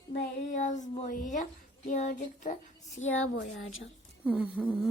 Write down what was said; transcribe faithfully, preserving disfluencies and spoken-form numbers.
Beyaz boyayacağım. Birazcık da siyah boyayacağım. Hı hı.